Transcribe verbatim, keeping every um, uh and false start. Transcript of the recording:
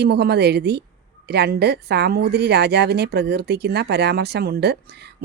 മുഹമ്മദ് എഴുതി. രണ്ട്. സാമൂതിരി രാജാവിനെ പ്രകീർത്തിക്കുന്ന പരാമർശമുണ്ട്.